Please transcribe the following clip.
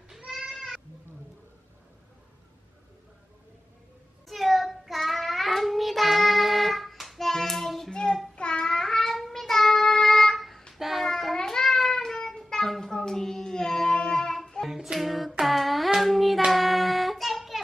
축하합니다. 생일 축하합니다. 사랑하는 땅콩이의 축하합니다.